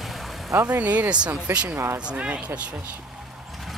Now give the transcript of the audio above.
All they need is some fishing rods and they might catch fish.